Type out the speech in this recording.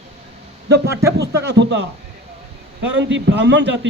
जो पाठ्यपुस्तकात होता, कारण ती ब्राह्मण जाती.